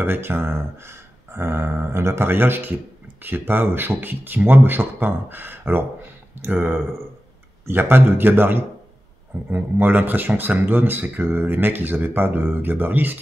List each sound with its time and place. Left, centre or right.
0.0 s speech: right